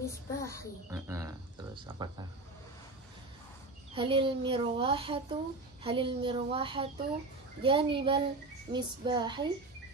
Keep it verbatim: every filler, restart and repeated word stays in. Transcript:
Misbahi. Uh-uh. Terus apakah? Halil mirwahatu halil mirwahatu janibal misbahi.